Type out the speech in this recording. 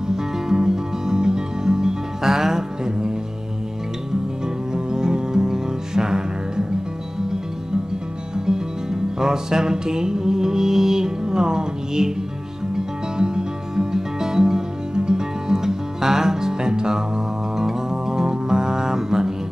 I've been a moonshiner for 17 long years. I've spent all my money.